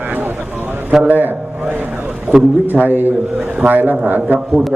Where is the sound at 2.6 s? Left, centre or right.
Right.